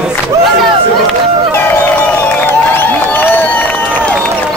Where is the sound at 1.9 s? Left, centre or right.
Left.